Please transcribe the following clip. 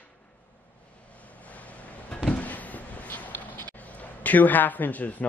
Two half inches, no.